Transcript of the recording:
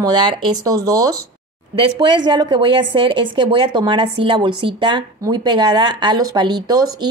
Acomodar estos dos. Después ya lo que voy a hacer es que voy a tomar así la bolsita muy pegada a los palitos y